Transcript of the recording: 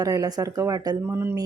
राहिल्यासारखं वाटेल, म्हणून मी.